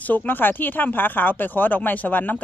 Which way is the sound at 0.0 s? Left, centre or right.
Left.